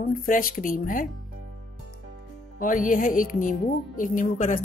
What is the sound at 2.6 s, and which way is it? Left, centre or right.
A woman's voice, left.